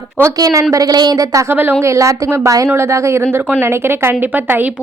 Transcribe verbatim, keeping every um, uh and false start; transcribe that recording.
Okay நண்பர்களே, இந்த தகவல் உங்கள் எல்லாத்துக்குமே பயனுள்ளதாக இருந்திருக்கும்னு நினைக்கிறேன். கண்டிப்பாக தை.